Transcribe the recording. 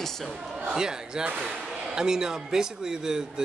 Soap. Yeah, exactly. I mean, basically the